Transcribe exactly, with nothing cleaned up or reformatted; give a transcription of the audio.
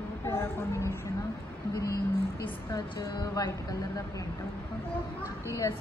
بہت پیارا کمبینیشن آ، گرین پستہ چ وائٹ کلر دا پرنٹ ہوؤ گا، چٹی لیس۔